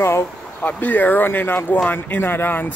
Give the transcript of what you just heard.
Now, a beer running a go on in a dance.